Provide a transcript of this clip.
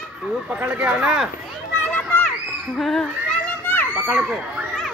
तू पकड़ के आना, पकड़ के।